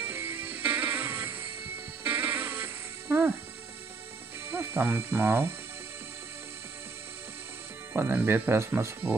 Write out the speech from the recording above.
Ah, não está muito mal. Podem ver, parece uma cebola.